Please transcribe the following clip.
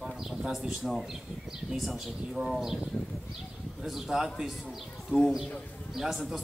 Stvarno fantastično, nisam očekivao. Rezultati su tu. Ja sam to